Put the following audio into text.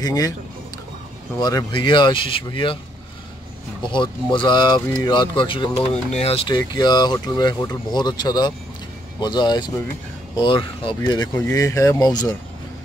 देखेंगे हमारे भैया आशीष भैया, बहुत मज़ा आया अभी रात को। एक्चुअली हम लोगों ने यहाँ स्टे किया होटल में, होटल बहुत अच्छा था, मज़ा आया इसमें भी। और अब ये देखो, ये है माउज़र।